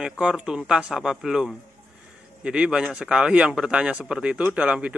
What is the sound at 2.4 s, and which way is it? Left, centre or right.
Speech, centre.